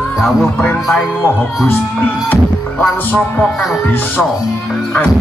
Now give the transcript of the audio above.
Dawuh perintahing Maha Gusti lan sapa kang bisa.